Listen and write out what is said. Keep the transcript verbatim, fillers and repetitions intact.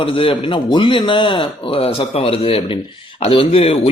வருது அப்படின்னா ஒல்லின அஹ், சத்தம் வருது அப்படின்னு. அது வந்து.